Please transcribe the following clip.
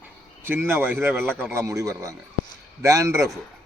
சின்ன வயசில் வெள்ளை கலராக முடி வர்றாங்க. டேண்ட்ரஃப்.